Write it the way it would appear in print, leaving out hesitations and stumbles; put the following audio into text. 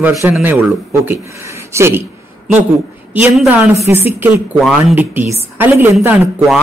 Version എന്നേ ഉള്ളൂ. Okay, ശരി, നോക്കൂ, എന്താണ് ഫിസിക്കൽ ക്വാണ്ടിറ്റീസ് അല്ലെങ്കിൽ എന്താണ്?